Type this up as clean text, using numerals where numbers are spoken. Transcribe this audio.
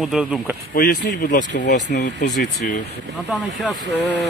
Мудра думка. Поясніть, будь ласка, власну позицію. На даний час.